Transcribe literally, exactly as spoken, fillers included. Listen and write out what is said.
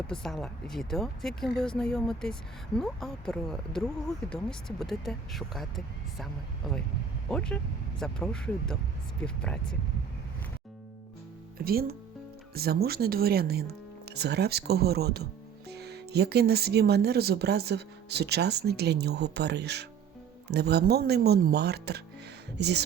Записала відео, з яким ви ознайомитесь, ну а про другого відомості будете шукати саме ви. Отже, запрошую до співпраці. Він заможний дворянин з графського роду, який на свій манер зобразив сучасний для нього Париж, невгамовний Монмартр зі.